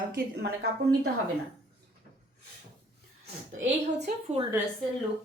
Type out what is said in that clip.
মানে কাপড় নিতে হবে না। তো এই হচ্ছে ফুল ড্রেসের লুক।